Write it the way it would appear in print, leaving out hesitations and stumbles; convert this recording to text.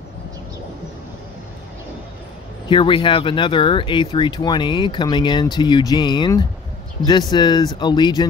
Here we have another A320 coming into Eugene. This is Allegiant.